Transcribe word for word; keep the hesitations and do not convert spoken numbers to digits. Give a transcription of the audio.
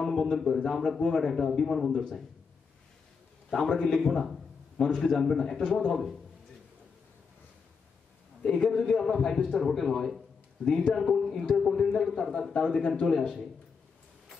মানববন্ধন করে যে আমরা কুয়াকাটা একটা বিমানবন্দর চাই, তা আমরা কি লিখবো না? মানুষকে জানবে না? একটা সময় তো হবে। এখানে যদি আমরা five star hotel হয়, যদি ইন্টার ইন্টারকন্টিনেন্টাল তারা এখানে চলে আসে।